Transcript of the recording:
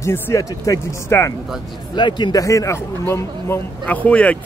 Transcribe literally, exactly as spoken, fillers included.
جنسية تاجikistan. لكن دحين أخ... م... م... أخويا.